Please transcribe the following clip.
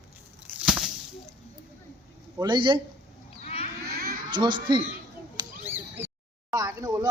ઓલાઈ જાય જોશથી આગને ઓલો.